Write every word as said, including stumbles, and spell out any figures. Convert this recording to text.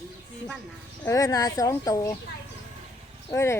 สี่พันนะ เออนาสองโต เออ